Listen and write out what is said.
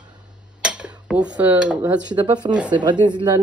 وفي هادشي دابا في النصيب غادي نزيد لها.